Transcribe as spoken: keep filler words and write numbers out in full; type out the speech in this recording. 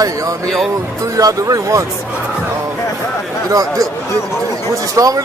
You know what I mean? I threw you out the ring once. Um, you know, did, did, did, was he stronger?